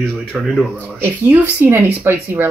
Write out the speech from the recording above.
Easily turn into a relish. If you've seen any spicy relish,